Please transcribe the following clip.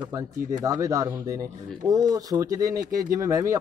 سرپنچی دے دعویدار ہوندے نیں، اوہ سوچدے نیں کہ جیویں میں وی۔